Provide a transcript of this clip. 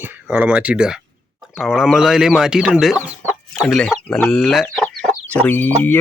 അവളെ മാറ്റിയിടുക. അപ്പോൾ അവളെ നമ്മളതിൽ മാറ്റിയിട്ടുണ്ട്. കണ്ടില്ലേ, നല്ല ചെറിയ.